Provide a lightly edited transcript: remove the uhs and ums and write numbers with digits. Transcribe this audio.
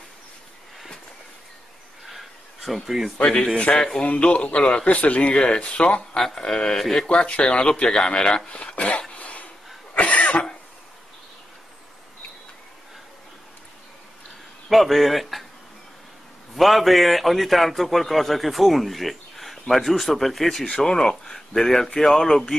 Sono Vedi, c'è un allora, questo è l'ingresso, sì. E qua c'è una doppia camera. Va bene, va bene, ogni tanto qualcosa che funge, ma giusto perché ci sono degli archeologhi.